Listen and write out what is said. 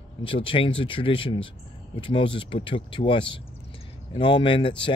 And shall change the traditions which Moses betook to us. And all men that sat